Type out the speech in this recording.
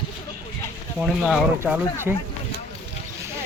પાણીનો આવરો ચાલુ જ છે.